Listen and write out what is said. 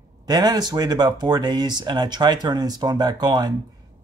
Then I just waited about 4 days and I tried turning this phone back on.